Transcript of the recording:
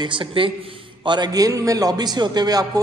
देख सकते हैं। और अगेन मैं लॉबी से होते हुए आपको